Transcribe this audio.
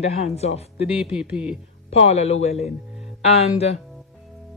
The hands of the DPP, Paula Llewellyn. And